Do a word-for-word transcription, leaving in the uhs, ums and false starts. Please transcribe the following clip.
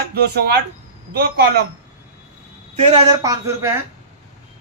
दो सौ वाट, दो कॉलम, तेरह हजार पाँच सौ रुपये है।